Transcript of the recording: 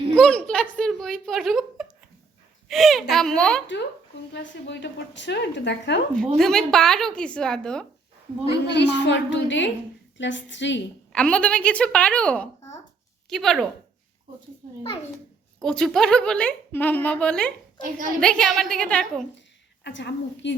কোন ক্লাসের বই পড়ো আম্মু? একটু কোন ক্লাসে বইটা পড়ছো একটু দেখাও। তুমি পারো কিছু আদৌ? English for today, class 3। আম্মু, তুমি কিছু পারো? কি পারো? কচু পারো বলে মাম্মা বলে। দেখি, আমার দিকে তাকো। আচ্ছা আম্মু, কি?